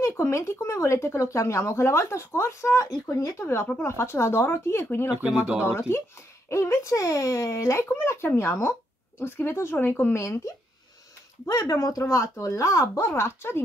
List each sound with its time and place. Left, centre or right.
0.0 s speech: left
5.1 s speech: centre
5.6 s speech: left
11.4 s speech: left